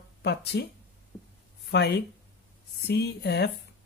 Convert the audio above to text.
পাচ্ছি 5 CF।